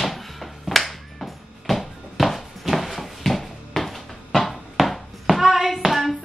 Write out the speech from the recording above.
Hi, Sunset.